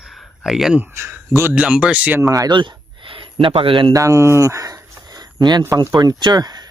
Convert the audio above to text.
Ayan, good lumbers yan mga idol. Napakagandang yan, pang furniture.